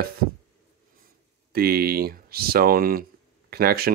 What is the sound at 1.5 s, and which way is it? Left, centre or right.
Speech, right.